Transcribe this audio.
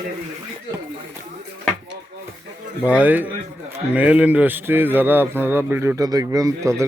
ভাই, mail industry যারা আপনারা ভিডিওটা দেখবেন তাদের।